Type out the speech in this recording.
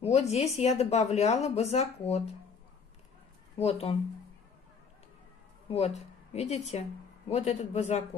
Вот здесь я добавляла базакод. Вот он. Вот, видите? Вот этот базакод.